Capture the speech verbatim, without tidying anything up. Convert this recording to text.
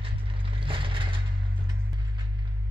(no speech)